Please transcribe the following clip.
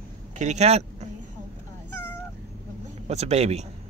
Kitty cat? What's a baby?